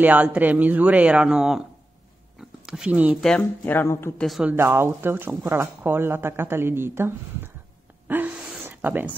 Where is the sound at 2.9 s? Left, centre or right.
Right.